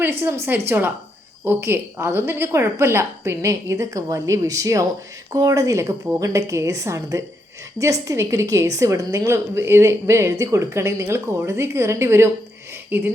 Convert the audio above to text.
വിളിച്ച് സംസാരിച്ചോളാം. ഓക്കെ, അതൊന്നും എനിക്ക് കുഴപ്പമില്ല. പിന്നെ ഇതൊക്കെ വലിയ വിഷയമാവും, കോടതിയിലൊക്കെ പോകേണ്ട കേസാണിത്. ജസ്റ്റ് എനിക്കൊരു കേസ് വിടുന്നു, നിങ്ങൾ എഴുതി കൊടുക്കുകയാണെങ്കിൽ നിങ്ങൾ കോടതി കയറേണ്ടി വരും. ഇതിന്.